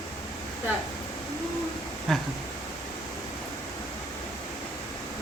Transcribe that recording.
Start.